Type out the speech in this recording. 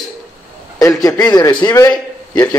El ke pide resive, i el ke